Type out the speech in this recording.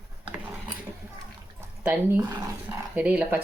தண்ணி இடையில.